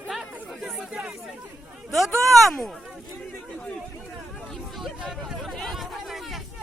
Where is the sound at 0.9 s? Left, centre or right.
Centre.